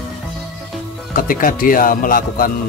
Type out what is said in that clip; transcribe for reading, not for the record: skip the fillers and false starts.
Ketika dia melakukan